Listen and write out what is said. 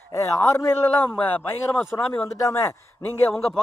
ஆறுநீர்லாம் பயங்கரமாக சுனாமி வந்துட்டாமே, நீங்கள் உங்கள்